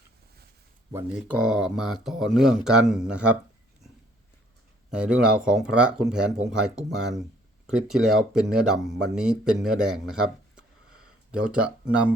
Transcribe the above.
วันนี้ก็มาต่อเนื่องกันนะครับ ในเรื่องราวของพระขุนแผนผงพายกุมารคลิปที่แล้วเป็นเนื้อดำวันนี้เป็นเนื้อแดงนะครับ เดี๋ยวจะนำ